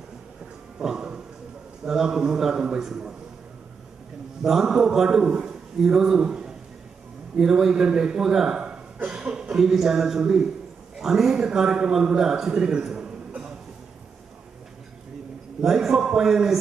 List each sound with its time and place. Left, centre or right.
0.7 s dog: centre
1.9 s a man's voice: centre
4.4 s a man's voice: centre
12.8 s a sound: centre
15.6 s a man's voice: centre